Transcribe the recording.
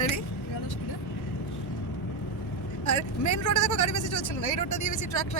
আর main রোডে দেখো গাড়ি বেশি চলছিল না, এই রোডটা দিয়ে বেশি ট্রাক।